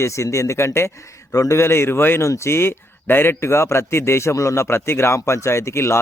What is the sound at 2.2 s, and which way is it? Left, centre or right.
Speech, left.